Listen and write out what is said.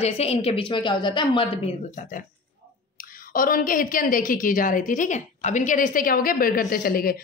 जैसे इनके बीच में क्या हो जाता है, मतभेद हो जाता है और उनके हित की अनदेखी की जा रही थी, ठीक है। अब इनके रिश्ते क्या हो गए, बिगड़ते चले गए।